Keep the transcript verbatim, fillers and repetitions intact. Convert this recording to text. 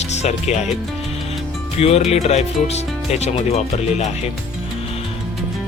सारखे आहेत. Purely dry fruits त्याच्यामध्ये वापरलेलं आहे.